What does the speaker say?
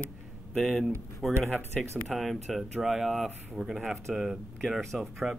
Then we're going to have to take some time to dry off. We're going to have to get ourselves prepped.